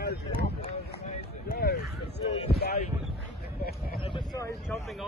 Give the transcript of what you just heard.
That was amazing. Yeah, it's amazing. I just saw him jumping.